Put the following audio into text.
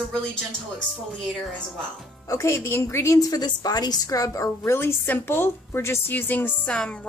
A really gentle exfoliator as well. Okay, the ingredients for this body scrub are really simple. We're just using some